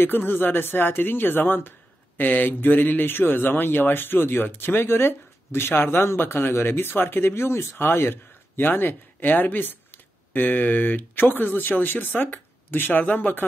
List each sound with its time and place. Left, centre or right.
0.0 s a man's voice: left